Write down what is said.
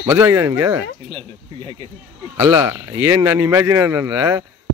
ಮದುವೆ ಆಗಿದೆ ನಿಮಗೆ? ಅಲ್ಲ, ಏನು ನಾನು ಇಮ್ಯಾಜಿನ್ ಏನಂದ್ರೆ.